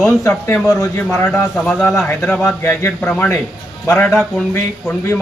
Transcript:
2 September रोजी मराठा समाजाला हैदराबाद गॅजेटप्रमाणे मराठा कुणबी कुणबी.